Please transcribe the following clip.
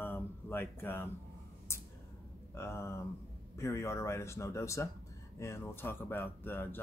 Like periarteritis nodosa, and we'll talk about